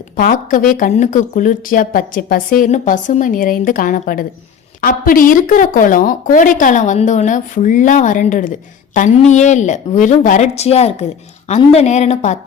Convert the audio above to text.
பார்க்கவே கண்ணுக்கு குளிர்ச்சியா பச்சை பசேர்னு பசுமை நிறைந்து காணப்படுது. அப்படி இருக்கிற குளம் கோடைக்காலம் வந்தோடனே ஃபுல்லா வறண்டுடுது. தண்ணியே இல்லை, வெறும் வறட்சியா இருக்குது. அந்த நேரம்னு பார்த்து.